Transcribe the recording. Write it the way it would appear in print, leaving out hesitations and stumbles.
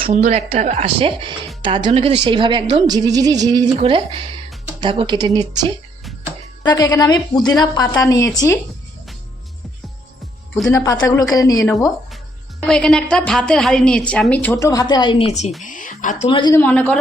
সুন্দর একটা আসে, তার জন্য কিন্তু সেইভাবে একদম ঝিরিঝিরি ঝিরিঝিরি করে দেখো কেটে নিচ্ছি। দেখো এখানে আমি পুদিনা পাতা নিয়েছি, পুদিনা পাতাগুলো কেটে নিয়ে নেবো। দেখো এখানে একটা ভাতের হাঁড়ি নিয়েছি, আমি ছোট ভাতের হাঁড়ি নিয়েছি। আর তোমরা যদি মনে করো।